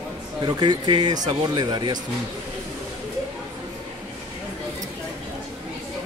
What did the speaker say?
Pero ¿qué sabor le darías tú?